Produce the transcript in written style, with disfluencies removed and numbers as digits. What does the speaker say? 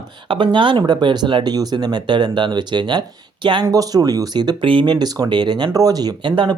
അപ്പം ഞാനിവിടെ പേഴ്സണലായിട്ട് യൂസ് ചെയ്യുന്ന മെത്തേഡ് എന്താണെന്ന് വെച്ച് കഴിഞ്ഞാൽ ക്യാങ് boss tool use ചെയ്ത് premium discount area ഞാൻ ഡ്രോ ചെയ്യും. എന്താണ്?